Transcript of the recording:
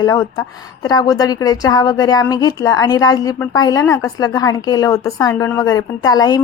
होता. तर अगोदर इकडे चहा वगैरे आम्ही घेतला आणि राजली पण पाहिलं ना कसलं घाण केलं होतं सांडून वगैरे, पण त्यालाही.